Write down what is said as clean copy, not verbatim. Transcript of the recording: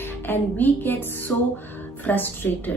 And we get so frustrated.